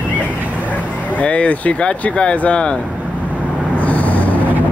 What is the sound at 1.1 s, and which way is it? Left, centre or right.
Speech, left.